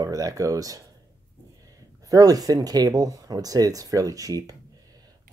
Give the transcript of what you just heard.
However that goes. Fairly thin cable. I would say it's fairly cheap.